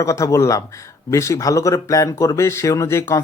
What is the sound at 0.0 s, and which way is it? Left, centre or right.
Speech, left.